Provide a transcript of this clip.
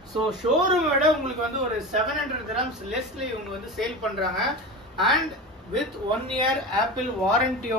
So showroom விட உங்களுக்கு வந்து ஒரு 700 திரம்ஸ் லெஸ்ல இவங்க வந்து சேல் பண்றாங்க. And with 1 year Apple வாரண்டியோட.